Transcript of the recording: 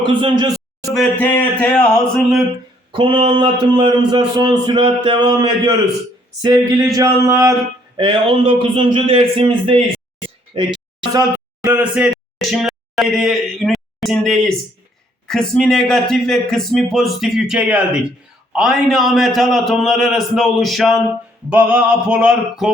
9. Ve TYT'ye hazırlık konu anlatımlarımıza son sürat devam ediyoruz. Sevgili canlar, 19. dersimizdeyiz. Kimyasal arası etkileşimler ünitesindeyiz. Kısmi negatif ve kısmi pozitif yüke geldik. Aynı ametal atomlar arasında oluşan bağa apolar.